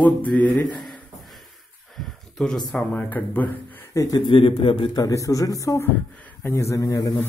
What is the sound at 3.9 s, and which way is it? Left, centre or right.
Speech, left.